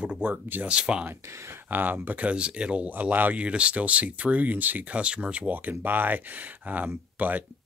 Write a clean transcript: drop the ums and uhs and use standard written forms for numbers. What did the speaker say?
Would work just fine because it'll allow you to still see through. You can see customers walking by, but